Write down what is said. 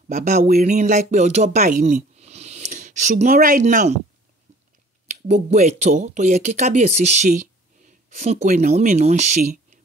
Bàbá wo erin ńlá pé ọjọ́ báyìí ni. Ṣùgbọ́n right now, gbogbo ẹ̀tọ́ tó yẹ kí kábíyèsí ṣe fún Queen Naomi náà ń ṣe.